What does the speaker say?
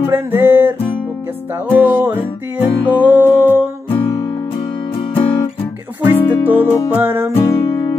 Comprender lo que hasta ahora entiendo, que fuiste todo para mí.